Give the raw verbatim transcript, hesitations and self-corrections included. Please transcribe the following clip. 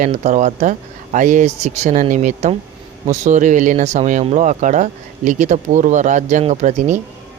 అయిన తర్వాత ఐఏఎస్ శిక్షణ నిమిత్తం ముస్సోరి వెళ్ళిన సమయంలో అక్కడ లిఖితపూర్వ రాజ్యాంగ ప్రతిని.